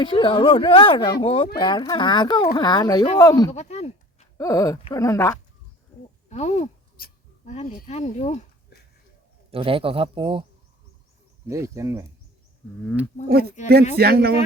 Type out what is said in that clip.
เชื่อโลดเด้อนะ68595นะโยม ก็บ่ท่าน เออเท่านั้นละ เอ้าบ่ท่านเดี๋ยวท่านอยู่ ตัวใดก็ครับปู เด้เขียนไว้ โอ้ยเปลี่ยนเสียงแล้ว